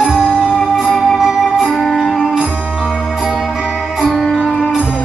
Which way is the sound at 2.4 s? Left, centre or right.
Right.